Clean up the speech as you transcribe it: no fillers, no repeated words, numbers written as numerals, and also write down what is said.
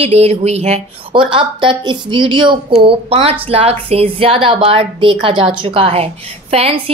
देर हुई है और अब तक इस वीडियो को 5 लाख से ज़्यादा बार देखा जा चुका है। फैंस।